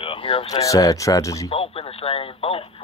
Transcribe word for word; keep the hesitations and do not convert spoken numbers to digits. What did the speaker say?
You know what I'm saying? Sad tragedy. We both in the same boat.